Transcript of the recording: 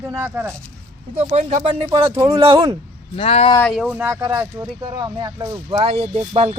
તો ના કરાય. એ તો કોઈને ખબર નહીં પડે, થોડું લાવું ને. ના, એવું ના કરાય. ચોરી કરો, અમે આટલે ઊભા એ દેખભાલ.